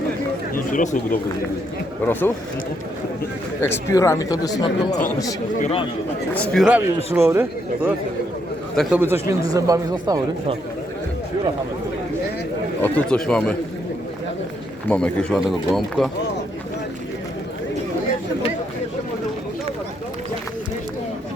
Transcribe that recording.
Nie wiem, czy rosół by dobry zrobił. Rosół? Jak z piórami to by smakowało. Z piórami. Z piórami by trzymało, nie? Tak? Tak to by coś między zębami zostało, nie? O, tu coś mamy. Tu mamy jakiegoś ładnego gołąbka.